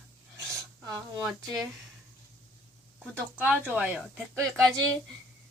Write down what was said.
아, 뭐지? 구독과 좋아요, 댓글까지.